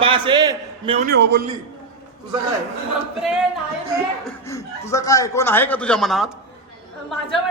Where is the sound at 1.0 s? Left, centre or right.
Right.